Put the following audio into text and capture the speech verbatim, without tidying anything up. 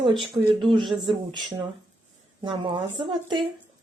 Вилочкою дуже зручно намазувати.